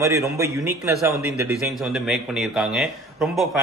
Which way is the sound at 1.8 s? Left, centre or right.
Centre.